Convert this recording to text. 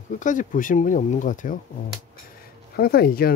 끝까지 보시는 분이 없는 것 같아요. 항상 얘기하는.